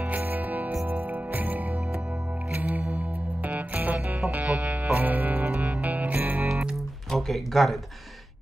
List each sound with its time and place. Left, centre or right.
0.1 s music: right
7.1 s speech: centre